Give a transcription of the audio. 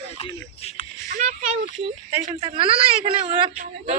আমি একটাই উঠি। না না না, এখানে ওরা।